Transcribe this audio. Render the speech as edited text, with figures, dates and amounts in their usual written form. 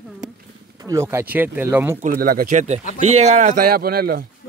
Los cachetes, los músculos de la cachete. Y llegar hasta allá a ponerlo.